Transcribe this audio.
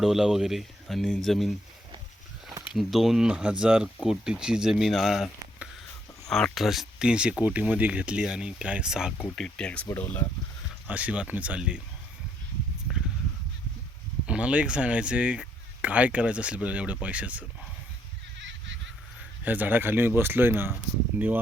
बडवला वगैरे आणि जमीन 2000 कोटीची जमीन 1800 300 कोटीमध्ये घेतली आणि काय 6 कोटी टॅक्स बडवला, अशी बातमी चालली. मला एक सांगायचं आहे, काय करायचं असेल बरं एवढ्या पैशाचं? ह्या झाडाखाली मी बसलो आहे ना निवांत.